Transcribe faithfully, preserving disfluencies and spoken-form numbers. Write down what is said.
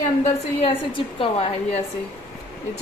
अंदर से ये ऐसे चिपका हुआ है, ये ऐसे। ये।